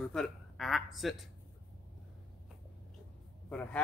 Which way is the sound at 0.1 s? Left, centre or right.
Centre.